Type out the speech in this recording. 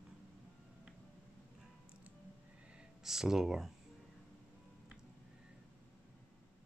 Slower.